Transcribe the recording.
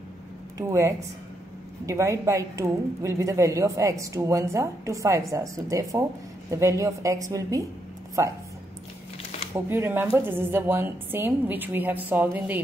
2x divided by 2 will be the value of x. 2 ones are 2 fives are. So therefore the value of x will be 5. Hope you remember, this is the one same which we have solved in the